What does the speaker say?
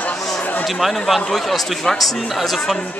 Und die Meinungen waren durchaus durchwachsen, also von